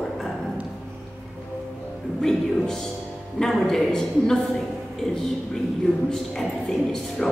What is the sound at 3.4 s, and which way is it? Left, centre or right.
Speech, centre.